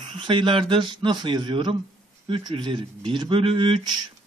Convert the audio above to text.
Sayılardır. Nasıl yazıyorum? 3 üzeri 1 bölü 3.